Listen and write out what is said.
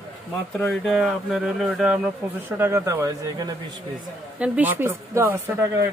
মাত্র এটা আপনার হলো, এটা আমরা 2500 টাকা দেওয়া হয়েছে, এখানে 20 পিস। 20 পিস 2500 টাকা।